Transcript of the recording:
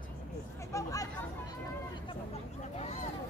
Ay, bawal.